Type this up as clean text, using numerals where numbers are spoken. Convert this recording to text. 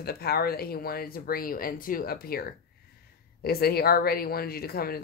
The power that he wanted to bring you into up here. Like I said, he already wanted you to come into